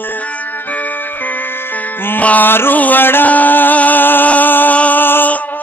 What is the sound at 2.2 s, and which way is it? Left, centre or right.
Music, left.